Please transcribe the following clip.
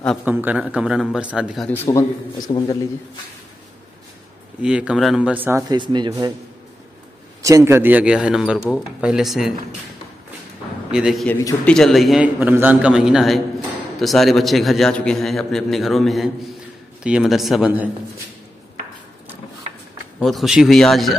आप कमरा नंबर 7 दिखा दें, उसको बंद कर लीजिए। ये कमरा नंबर 7 है, इसमें जो है चेंज कर दिया गया है नंबर को पहले से। ये देखिए अभी छुट्टी चल रही है, रमज़ान का महीना है, तो सारे बच्चे घर जा चुके हैं, अपने अपने घरों में हैं, तो ये मदरसा बंद है। बहुत खुशी हुई आज।